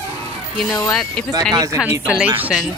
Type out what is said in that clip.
You know what? If it's any consolation,